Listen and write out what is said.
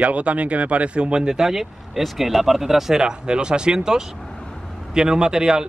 Y algo también que me parece un buen detalle es que la parte trasera de los asientos tiene un material